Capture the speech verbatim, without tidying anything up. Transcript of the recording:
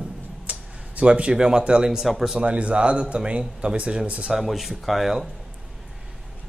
Se o app tiver uma tela inicial personalizada também, talvez seja necessário modificar ela.